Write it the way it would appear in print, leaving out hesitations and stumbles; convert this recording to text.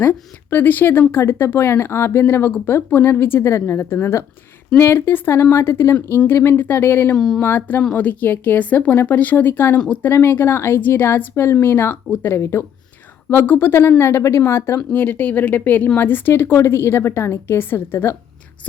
പ്രതിഷേധം കടുത്തപ്പോഴാണ് ആഭ്യന്തര വകുപ്പ് പുനർവിചിന്തനം നടത്തുന്നത്. നേരത്തെ സ്ഥലം മാറ്റത്തിലും ഇൻക്രിമെന്റ് തടയലിലും മാത്രം ഒതുക്കിയ കേസ് പുനഃപരിശോധിക്കാനും ഉത്തരമേഖല IG Rajpal Meena ഉത്തരവിട്ടു. വകുപ്പ് തലം നടപടി മാത്രം നേരിട്ട ഇവരുടെ പേരിൽ മജിസ്ട്രേറ്റ് കോടതി ഇടപെട്ടാണ് കേസെടുത്തത്.